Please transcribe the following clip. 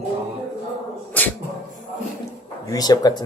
유이샵 같은.